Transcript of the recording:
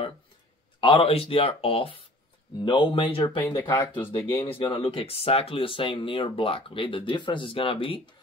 Auto HDR off, no major paint the cactus. The game is gonna look exactly the same, near black, okay? The difference is gonna be